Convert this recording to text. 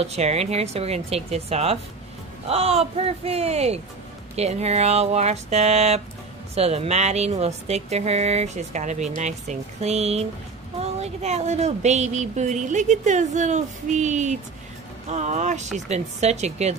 Chair in here, so we're going to take this off. Oh, perfect! Getting her all washed up so the matting will stick to her. She's got to be nice and clean. Oh, look at that little baby booty. Look at those little feet. Oh, she's been such a good